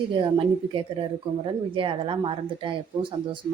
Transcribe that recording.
மன்னிப்பு கேட்குறாரு குமரன். விஜய் அதெல்லாம் மறந்துட்டேன், எப்பவும் சந்தோஷமாக.